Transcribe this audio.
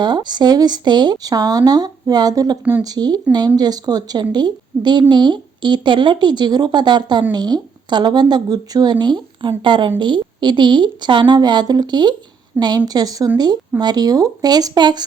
సేవిస్తే చాలా వ్యాధుల నుంచి నయం చేసుకోవచ్చండి. దీన్ని ఈ తెల్లటి జిగురు పదార్థాన్ని కలబంద గుజ్జు అని అంటారండి. ఇది చాలా వ్యాధులకి నయం చేస్తుంది. మరియు ఫేస్ ప్యాక్స్.